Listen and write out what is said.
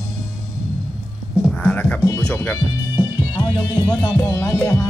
มาแล้วครับคุณผู้ชมครับ เอายกนี้บ่ต้องบอกหลายแย่หา